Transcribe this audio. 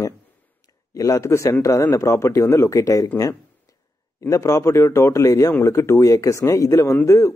எல்லாத்துக்கும் சென்டராக தான் இந்த ப்ராப்பர்ட்டி வந்து லொக்கேட் ஆயிருக்குங்க. இந்த ப்ராப்பர்ட்டியோட டோட்டல் ஏரியா உங்களுக்கு 2 ஏக்கர்ஸுங்க. இதில் வந்து